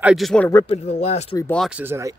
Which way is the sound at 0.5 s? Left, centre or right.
Centre.